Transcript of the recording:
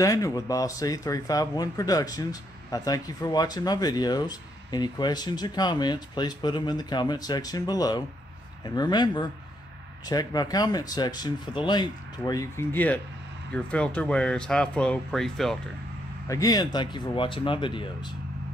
Daniel with Boss C351 Productions. I thank you for watching my videos. Any questions or comments, please put them in the comment section below. And remember, check my comment section for the link to where you can get your Filterwares High Flow Pre-Filter. Again, thank you for watching my videos.